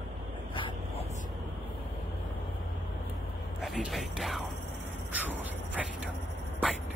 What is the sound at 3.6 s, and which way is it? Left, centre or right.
Music, centre.